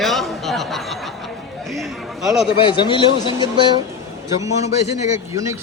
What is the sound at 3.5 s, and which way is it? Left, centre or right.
Speech, centre.